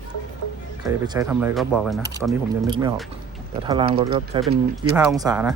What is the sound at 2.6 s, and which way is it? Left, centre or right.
Speech, centre.